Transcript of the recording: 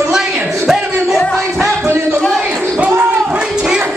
Land. There'd have been more things happen in the land. But when we preach here,